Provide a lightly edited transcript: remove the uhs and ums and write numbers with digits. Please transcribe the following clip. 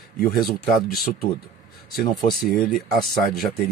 E o resultado disso tudo? Se não fosse ele, Assad já teria.